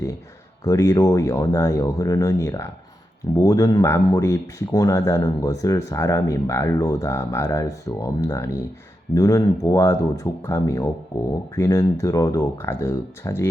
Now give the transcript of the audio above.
그리로 연하여 흐르느니라. 모든 만물이 피곤하다는 것을 사람이 말로 다 말할 수 없나니 눈은 보아도 족함이 없고 귀는 들어도 가득 차지.